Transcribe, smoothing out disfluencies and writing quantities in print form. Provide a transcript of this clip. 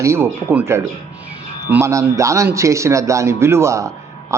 అని ఒప్పుకుంటాడు. మనం దానం చేసిన దాని విలువ.